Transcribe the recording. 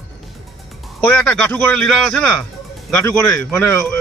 ওই একটা গাঠু করে লিডার আছে না, গাঠু করে মানে।